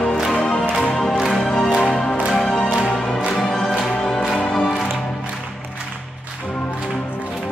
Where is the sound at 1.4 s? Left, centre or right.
Centre.